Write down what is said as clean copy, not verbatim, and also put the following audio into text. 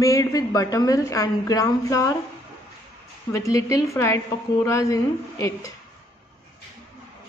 Made with buttermilk and gram flour with little fried pakoras in it.